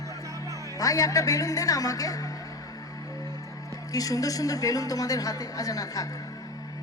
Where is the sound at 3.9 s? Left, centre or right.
Left.